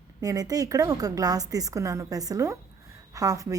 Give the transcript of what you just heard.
నేనైతే ఇక్కడ ఒక గ్లాస్ తీసుకున్నాను పెసలు. హాఫ్.